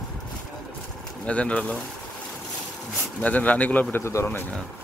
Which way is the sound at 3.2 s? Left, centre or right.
Left.